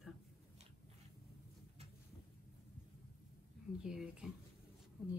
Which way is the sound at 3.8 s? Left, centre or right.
Centre.